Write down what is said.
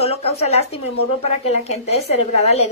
Solo causa lástima y morbo para que la gente descerebrada le